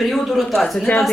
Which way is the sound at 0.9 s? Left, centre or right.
Left.